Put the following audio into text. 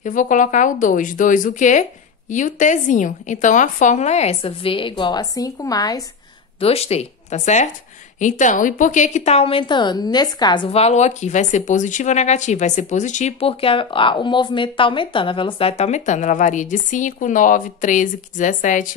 Eu vou colocar o 2. 2 o quê? E o Tzinho. Então, a fórmula é essa, V é igual a 5 mais 2T, tá certo? Então, e por que que tá aumentando? Nesse caso, o valor aqui vai ser positivo ou negativo? Vai ser positivo porque o movimento tá aumentando, a velocidade tá aumentando. Ela varia de 5, 9, 13, 17,